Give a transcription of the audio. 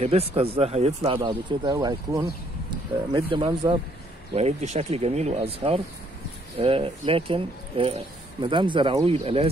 Hibiscus ده هيطلع بعد كده وهيكون مدي منظر وهيدي شكل جميل وازهار، لكن مادام زرعوه يبقى لازم.